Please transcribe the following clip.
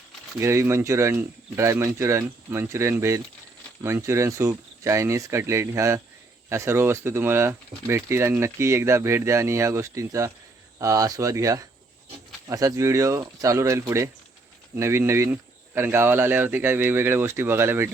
Gravy Manchurian, dry Manchurian, Manchurian bhel, Manchurian soup, Chinese cutlet ह्या ह्या सर्व वस्तू तुम्हाला भेटतील आणि नक्की एकदा भेट द्या आणि ह्या गोष्टींचा आस्वाद घ्या. असाच व्हिडिओ चालू राहील पुढे नवीन नवीन, कारण गावाला आल्यावरती काही वेगवेगळ्या गोष्टी बघायला भेटतात.